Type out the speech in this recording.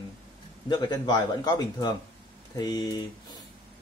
Nước ở trên vòi vẫn có bình thường. Thì.